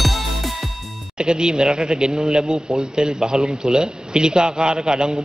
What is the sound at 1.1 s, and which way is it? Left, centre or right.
Speech, centre.